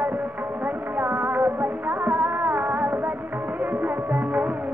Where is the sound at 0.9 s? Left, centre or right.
Right.